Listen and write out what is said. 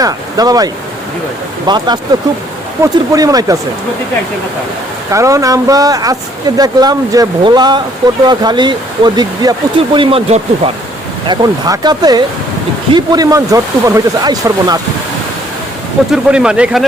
দাদা ভাই, বাতাস তো খুব প্রচুর পরিমাণ আইতাছে, কারণ আমরা আজকে দেখলাম যে ভোলা, পটুয়াখালী ওদিক দিয়ে প্রচুর পরিমাণ ঝড় তুফান। এখন ঢাকাতে কি পরিমাণ ঝড় তুফান হইতেছে, আই সর্বনাশ, প্রচুর পরিমাণ। এখানে।